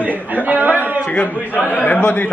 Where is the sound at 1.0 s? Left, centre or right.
Left.